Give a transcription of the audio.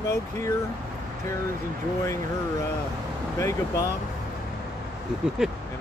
Smoke here. Tara's enjoying her mega bomb. And